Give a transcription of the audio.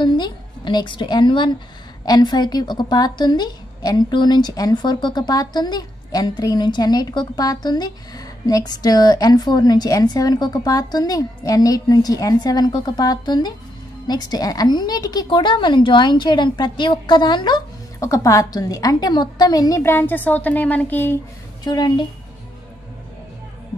ఉంది. Next N1 N5కి ఒక path ఉంది, N2 నుంచి N4కి ఒక పాత్ ఉంది, N3 నుంచి N8కి ఒక పాత్ ఉంది, నెక్స్ట్ N4 నుంచి N7కి ఒక పాత్ ఉంది, N8 నుంచి N7కి ఒక పాత్ ఉంది. నెక్స్ట్ అన్నిటికీ కూడా మనం జాయిన్ చేయడానికి ప్రతి ఒక్క దానిలో ఒక పాత్ ఉంది. అంటే మొత్తం ఎన్ని బ్రాంచెస్ అవుతున్నాయి మనకి చూడండి.